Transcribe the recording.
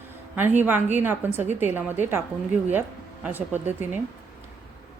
आणि ही वांगी ना आपण सगळी तेलामध्ये टाकून घेऊयात अशा पद्धतीने.